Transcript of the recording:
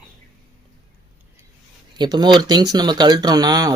எப்பவுமே ஒரு திங்ஸ் நம்ம கழட்டுறோம்னா.